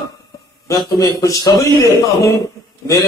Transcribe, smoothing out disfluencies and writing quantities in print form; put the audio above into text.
मैं तुम्हें खुशखबरी देता हूं, मेरे।